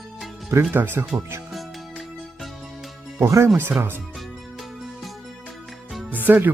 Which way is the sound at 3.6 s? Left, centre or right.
Right.